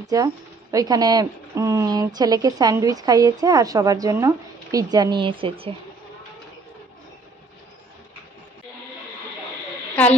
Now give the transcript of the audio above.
ওইখানে ছেলেকে স্যান্ডউইচ খাইয়েছে আর সবার জন্য পিৎজা নিয়ে এসেছে। কাল।